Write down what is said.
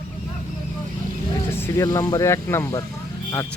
এটা serial number 1 number. আচ্ছা।